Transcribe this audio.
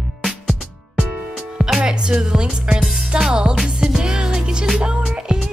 Alright, so the links are installed, so now I get to lower it.